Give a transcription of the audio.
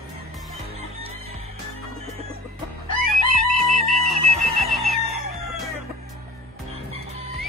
(no speech)